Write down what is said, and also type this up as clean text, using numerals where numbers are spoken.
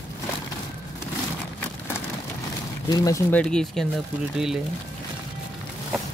Drill machine बैठ गई इसके अंदर, पूरी ड्रिल है।